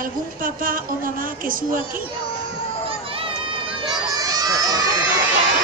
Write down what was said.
Algún papá o mamá que suba aquí.